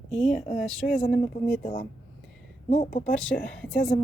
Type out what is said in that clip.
І що я за ними помітила? Ну, по-перше, ця зима.